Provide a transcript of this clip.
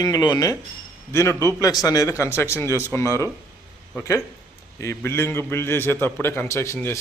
లోనే దీని డూప్లెక్స్ అనేది కన్స్ట్రక్షన్ చేసుకున్నారు. ఓకే, ఈ బిల్డింగ్ బిల్డ్ చేసేటప్పుడే కన్స్ట్రక్షన్.